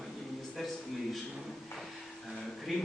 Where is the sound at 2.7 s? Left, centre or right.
Centre.